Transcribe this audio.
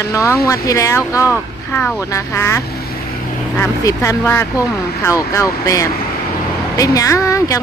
น้องงวดที่แล้วก็เข้านะคะ 30 ธันวาคมเข่า98เป็นหยังจัง